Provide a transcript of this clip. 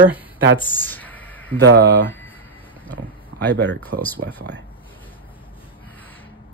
That's the, oh, I better close Wi-Fi.